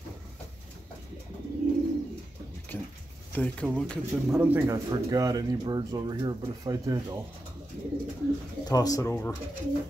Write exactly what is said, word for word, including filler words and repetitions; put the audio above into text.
We can take a look at them. I don't think I forgot any birds over here, but if I did, I'll toss it over.